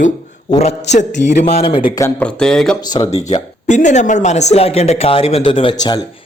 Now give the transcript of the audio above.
ഉറച്ച തീരുമാനമെടുക്കാൻ പ്രത്യേകം ശ്രദ്ധിക്കുക. പിന്നെ നമ്മൾ മനസ്സിലാക്കേണ്ട കാര്യം എന്തെന്ന് വെച്ചാൽ,